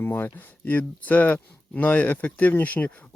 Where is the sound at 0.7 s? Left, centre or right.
Left.